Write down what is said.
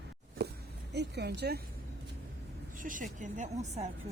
İlk önce şu şekilde un serpiyorum.